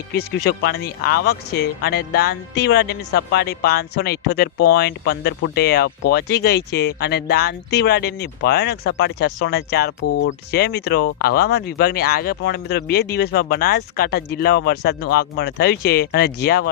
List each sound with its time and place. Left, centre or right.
0.1 s speech: left